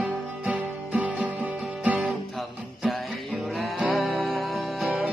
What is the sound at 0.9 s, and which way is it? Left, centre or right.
Music, right.